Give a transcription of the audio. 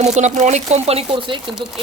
মতন আপনার অনেক কোম্পানি করছে, কিন্তু।